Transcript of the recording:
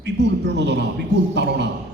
বিপুল প্রণোদনা, বিপুল তাড়না।